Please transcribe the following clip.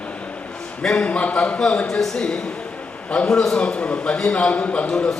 మేము మా తరఫు వచ్చేసి 13వ సంవత్సరంలో 10/4/13వ.